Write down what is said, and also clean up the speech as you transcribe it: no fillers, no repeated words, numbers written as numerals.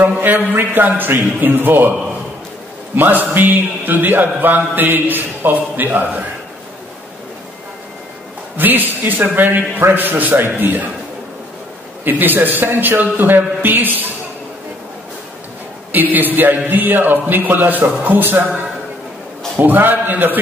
From every country involved must be to the advantage of the other. This is a very precious idea. It is essential to have peace. It is the idea of Nicholas of Cusa, who had in the